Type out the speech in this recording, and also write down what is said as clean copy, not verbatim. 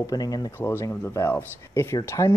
Opening and the closing of the valves. If your timing